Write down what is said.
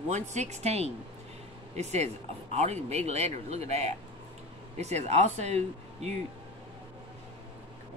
1:16. It says, all these big letters, look at that. It says, also you.